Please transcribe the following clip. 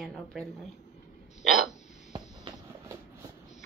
Or Brinley. No.